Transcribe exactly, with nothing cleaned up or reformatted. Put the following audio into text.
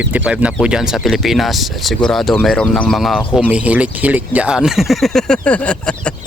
fifty-five na po dyan sa Pilipinas. At sigurado meron ng mga humihilik-hilik dyan.